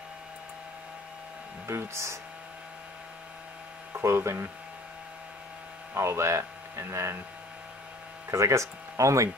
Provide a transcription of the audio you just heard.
Boots, clothing, all that, and then, because I guess only